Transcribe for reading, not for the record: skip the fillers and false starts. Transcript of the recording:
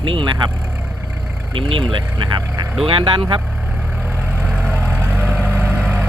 นิ่งนะครับ นิ่มๆเลยนะครับดูงานดันครับ